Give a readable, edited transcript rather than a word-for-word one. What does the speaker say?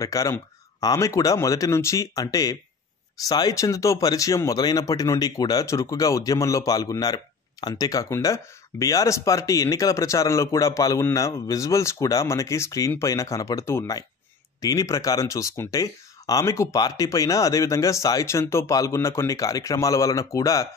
ప్రకారం ఆమె కూడా మొదటి నుంచి, అంటే సాయి చంద్తో పరిచయం మొదలైనప్పటి నుండి కూడా చురుకుగా ఉద్యమంలో పాల్గొన్నారు. అంతేకాకుండా బీఆర్ఎస్ పార్టీ ఎన్నికల ప్రచారంలో కూడా పాల్గొన్న విజువల్స్ కూడా మనకి స్క్రీన్ పైన కనపడుతూ ఉన్నాయి. దీని ప్రకారం చూసుకుంటే ఆమెకు పార్టీ పైన, అదేవిధంగా సాయి చంద్తో పాల్గొన్న కొన్ని కార్యక్రమాల వలన కూడా